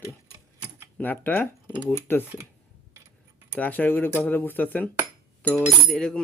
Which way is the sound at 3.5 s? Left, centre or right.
Left.